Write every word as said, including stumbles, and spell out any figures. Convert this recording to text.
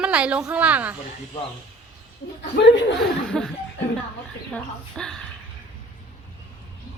มันไหลลงข้างล่างอ่ะ บริคิดว่า เติมน้ำมาถึงแล้ว